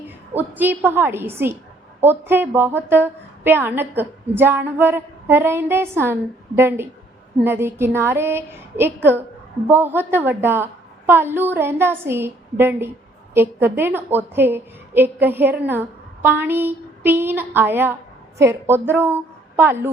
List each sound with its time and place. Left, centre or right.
0.3 s a woman's voice: centre